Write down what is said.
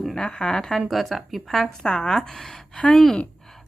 นะคะ ท่านก็จะพิพากษาให้